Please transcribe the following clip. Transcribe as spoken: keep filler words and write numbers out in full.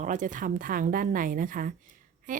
เราจะทำทางด้านในนะคะ ให้